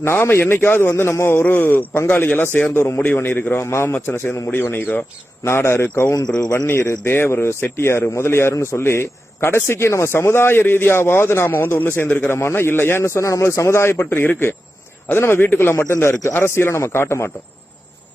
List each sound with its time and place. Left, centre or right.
0.0 s a man's voice: left
6.1 s speech: left
6.7 s speech: left